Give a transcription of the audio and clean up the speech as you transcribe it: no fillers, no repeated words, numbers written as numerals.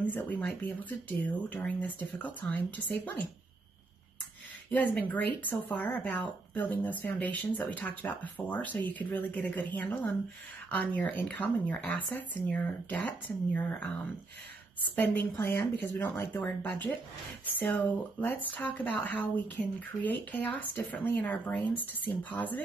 That we might be able to do during this difficult time to save money. You guys have been great so far about building those foundations that we talked about before, so you could really get a good handle on your income and your assets and your debt and your spending plan, because we don't like the word budget. So let's talk about how we can create chaos differently in our brains to seem positive.